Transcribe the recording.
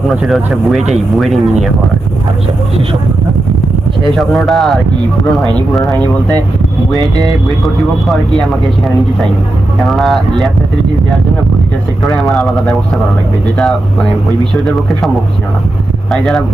স্বপ্ন ছিল হচ্ছে বুয়েট ইঞ্জিনিয়ার হওয়ার আর কি। আচ্ছা, সেই স্বপ্নটা? সেই স্বপ্নটা আর কি পূরণ হয়নি। পূরণ হয়নি বলতে বুয়েট কর্তৃপক্ষ আর কি আমাকে সেখানে নিতে চায়নি, কেননা ল্যাব ফ্যাসিলিটিস দেওয়ার জন্য প্রতিটা সেক্টরে আমার আলাদা ব্যবস্থা করা লাগবে, যেটা মানে ওই বিশ্ববিদ্যালয়ের পক্ষে সম্ভব ছিল না। তাই যারা